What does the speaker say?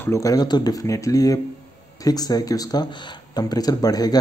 Flow करेगा तो definitely ये फिक्स है कि उसका टेम्परेचर बढ़ेगा।